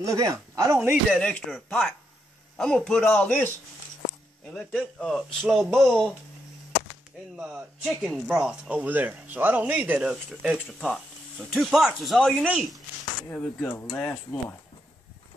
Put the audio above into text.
Look here, I don't need that extra pot. I'm going to put all this and let that slow boil in my chicken broth over there. So I don't need that extra pot. So 2 pots is all you need. There we go, last one.